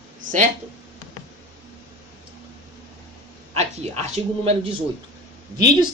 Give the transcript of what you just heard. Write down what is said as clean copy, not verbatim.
Certo? Aqui, artigo número 18. Vídeos.